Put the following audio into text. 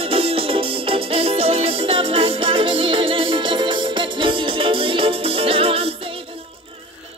And so you felt like dropping in and just expect me to be free. Now I'm saving all my.